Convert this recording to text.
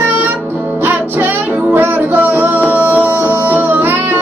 I'll tell you where to go.